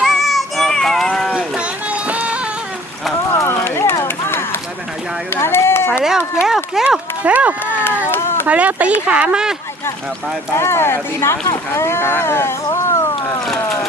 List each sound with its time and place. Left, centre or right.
0.0 s child singing: centre
1.0 s livestock: centre
1.5 s music: centre
3.3 s a sound: left
4.0 s run: left
5.3 s a sound: left
6.0 s speech: centre
7.2 s speech: right
10.6 s speech: left
11.7 s a sound: left
13.4 s vehicle: centre